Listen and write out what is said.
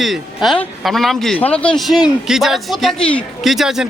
হ্যাঁ, আপনার নাম কি? সনাতন সিং। কি চাইছেন? কি চাইছেন?